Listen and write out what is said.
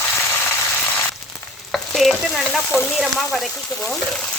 சேர்த்து நல்லா பொன்னிறமாக வதக்கிக்குவோம்.